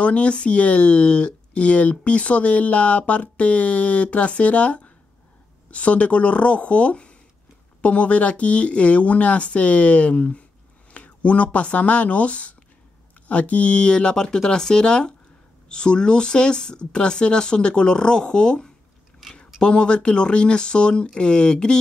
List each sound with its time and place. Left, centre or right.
0.0 s speech: left